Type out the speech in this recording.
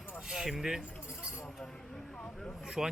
Şimdi şu an.